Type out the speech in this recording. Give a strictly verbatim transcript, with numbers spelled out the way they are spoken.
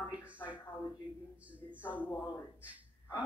Psychology means, and it's a wallet.